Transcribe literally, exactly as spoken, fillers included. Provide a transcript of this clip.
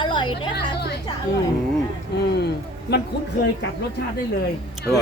อร่อยด้วยค่ะคือจะอร่อย อืม อืมมันคุ้นเคยกับรสชาติได้เลย อร่อย